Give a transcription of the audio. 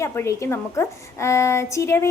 അപ്പോഴേക്കും നമുക്ക് ചിരവ.